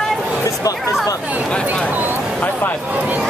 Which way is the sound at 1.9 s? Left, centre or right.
Right.